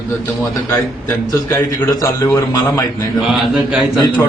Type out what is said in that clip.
त्यामुळे आता काय त्यांचंच काय तिकडं चाललंय वर मला माहित नाही, कारण माझं काय मी चाललं?